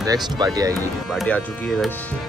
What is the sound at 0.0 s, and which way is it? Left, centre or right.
Speech, centre.